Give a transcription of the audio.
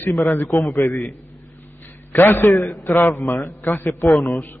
Σήμερα δικό μου παιδί. Κάθε τραύμα, κάθε πόνος,